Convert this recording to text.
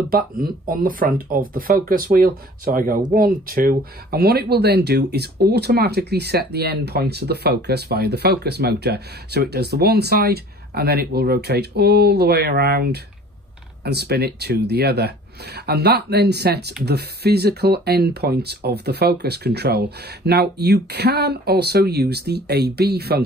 Button on the front of the focus wheel. So I go 1, 2, and what it will then do is automatically set the endpoints of the focus via the focus motor. So it does the one side and then it will rotate all the way around and spin it to the other. And that then sets the physical endpoints of the focus control. Now you can also use the AB function.